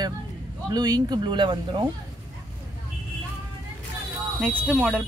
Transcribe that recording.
Blue, ink ப்ளூவில் வந்துடும். Next model.